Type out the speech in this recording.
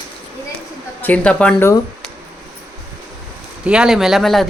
చింతపండు తీయాలి మెల్లమెల్ల.